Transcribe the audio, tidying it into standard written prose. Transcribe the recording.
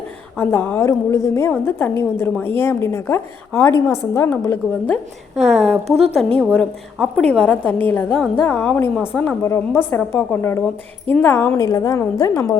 அந்த ஆறு முழுதுமே வந்து தண்ணி வந்துடுமா. ஏன் அப்படின்னாக்கா ஆடி மாதம்தான் நம்மளுக்கு வந்து புது தண்ணி வரும். அப்படி வர தண்ணியில் தான் வந்து ஆவணி மாதம் நம்ம ரொம்ப சிறப்பாக கொண்டாடுவோம். இந்த ஆவணியில் தான் வந்து நம்ம.